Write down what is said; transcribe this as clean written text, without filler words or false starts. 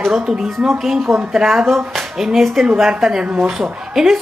Agroturismo que he encontrado en este lugar tan hermoso. En